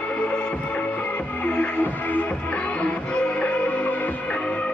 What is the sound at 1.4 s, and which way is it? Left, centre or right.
Music, left.